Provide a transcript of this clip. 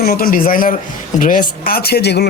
নতুন designer dress আছে যেগুলো।